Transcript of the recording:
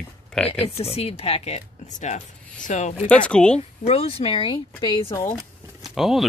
Packet. It's a seed packet and stuff. So we've got Rosemary, That's cool. basil. Oh,